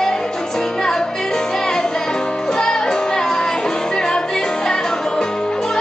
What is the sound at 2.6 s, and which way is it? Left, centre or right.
Music, centre.